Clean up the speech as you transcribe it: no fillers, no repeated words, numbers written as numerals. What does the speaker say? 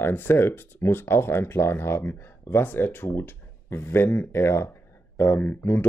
Selbst muss auch einen Plan haben, was er tut, wenn er nun